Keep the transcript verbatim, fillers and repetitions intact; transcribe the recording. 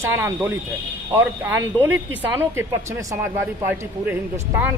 किसान आंदोलित है और आंदोलित किसानों के पक्ष में समाजवादी पार्टी पूरे हिंदुस्तान।